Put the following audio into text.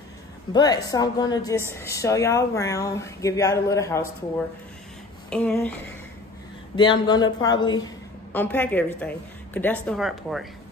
But so I'm gonna just show y'all around, give y'all a little house tour, and then I'm gonna probably unpack everything, because that's the hard part.